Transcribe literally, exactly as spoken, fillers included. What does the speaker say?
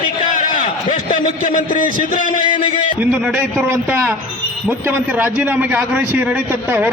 ಭ್ರಷ್ಟ ಮುಖ್ಯಮಂತ್ರಿ ಸಿದ್ದರಾಮಯ್ಯನಿಗೆ. ಇಂದು ನಡೆಯುತ್ತಿರುವಂತಹ ಮುಖ್ಯಮಂತ್ರಿ ರಾಜೀನಾಮೆಗೆ ಆಗ್ರಹಿಸಿ ನಡೆಯುತ್ತಂತ.